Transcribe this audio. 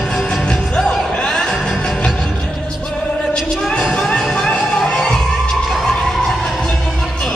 So, huh? Got to tell this world that you're mine, mine, mine, mine. You gotta have that little.